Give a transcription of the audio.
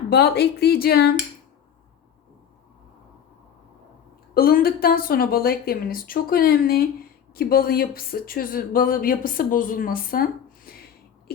Bal ekleyeceğim. Ilındıktan sonra balı eklemeniz çok önemli ki balın yapısı bozulmasın.